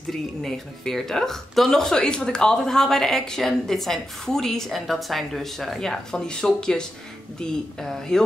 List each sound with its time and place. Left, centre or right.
0.1 s speech: centre